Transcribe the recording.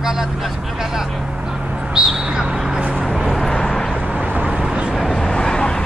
Καλά, πιο καλά.